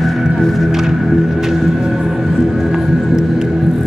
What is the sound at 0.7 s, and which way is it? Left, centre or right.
Music, centre.